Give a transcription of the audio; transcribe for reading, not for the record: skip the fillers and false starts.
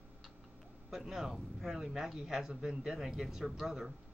But no, apparently Maggie has a vendetta against her brother.